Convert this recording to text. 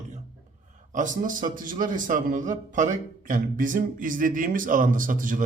Aslında satıcılar hesabına da para, yani bizim izlediğimiz alanda satıcılar.